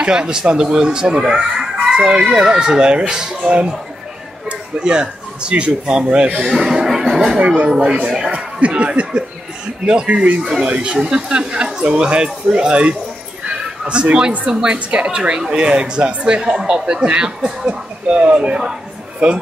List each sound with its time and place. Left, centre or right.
0.0 s speech: centre
6.0 s speech: right
6.4 s speech: centre
7.3 s speech: right
10.4 s speech: centre
10.7 s speech: right
13.5 s a sound: centre
14.5 s speech: centre